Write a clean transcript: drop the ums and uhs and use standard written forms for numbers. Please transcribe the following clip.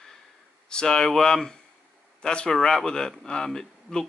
So that's where we're at with it. It